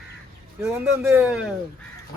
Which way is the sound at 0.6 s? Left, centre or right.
Centre.